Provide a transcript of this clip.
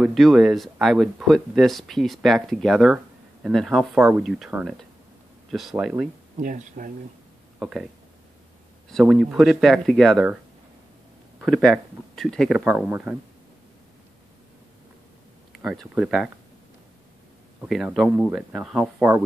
Would do is I would put this piece back together, and then how far would you turn it? Just slightly? Yes, slightly. Okay. So when you put it back together, put it back, to take it apart one more time. All right, so put it back. Okay, now don't move it. Now how far